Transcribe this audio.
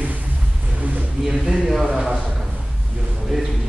Pregunta: "Ni en media hora vas a acabar". Y otra vez.